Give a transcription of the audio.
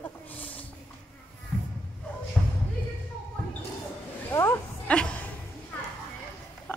Oh.